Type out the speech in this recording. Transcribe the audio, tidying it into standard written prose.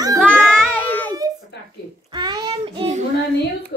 Guys, I am in.